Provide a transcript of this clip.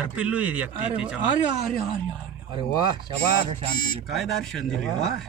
पिल्लू आहे एक त्याच्यामध्ये. अरे अरे अरे अरे. अरे वा, शाबास. काय दर्शन दिले वा.